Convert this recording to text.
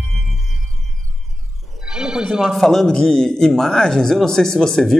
Vamos continuar falando de imagens. Eu não sei se você viu.